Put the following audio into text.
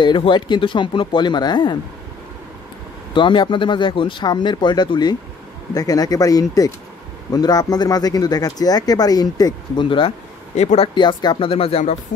এটা হোয়াইট কিন্তু সম্পূর্ণ পলিমার। হ্যাঁ, তো আমি আপনাদের মাঝে এখন সামনের পলিটা তুলি, দেখেন একেবারে ইনটেক বন্ধুরা, আপনাদের মাঝে কিন্তু দেখাচ্ছি একেবারে ইনটেক বন্ধুরা। এই প্রোডাক্টটি আজকে আপনাদের মাঝে আমরা।